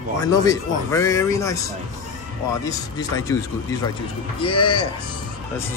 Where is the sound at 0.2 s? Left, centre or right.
Centre.